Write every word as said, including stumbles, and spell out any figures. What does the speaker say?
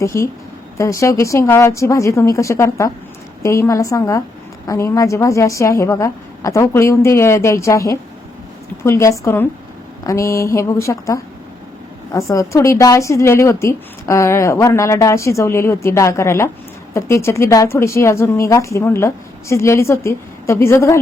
ही. तर शेवगे शेंगाची भाजी तुम्ही कशी करता तेही मला सांगा. आणि माझी भाजी अशी आहे बघा. आता उकळी येऊन दे द्यायची आहे फुल गॅस करून. आणि हे बघू शकता, असं थोडी डाळ शिजलेली होती, वरणाला डाळ शिजवलेली होती डाळ करायला, तर त्याच्यातली डाळ थोडीशी अजून मी घातली, म्हणलं शिजलेलीच होती तर भिजत घाल.